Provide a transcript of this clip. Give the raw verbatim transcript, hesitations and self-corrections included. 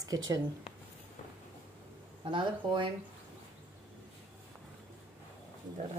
Kitchen. Another poem that